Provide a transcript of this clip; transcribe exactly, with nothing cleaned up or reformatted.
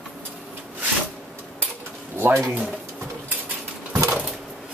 Lighting.